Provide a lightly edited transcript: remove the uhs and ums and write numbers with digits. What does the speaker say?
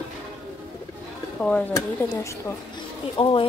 Ovo je za ribe nešto. I ovo je.